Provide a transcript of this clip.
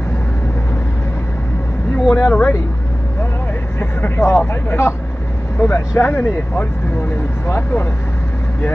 You worn out already? No, he's Oh, talk about Shannon here. I just didn't want any slack on it.